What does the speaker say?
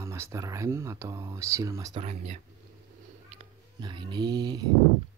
Master rem atau seal master rem ya. Nah, ini.